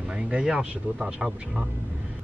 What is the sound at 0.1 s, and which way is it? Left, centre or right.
Speech, centre.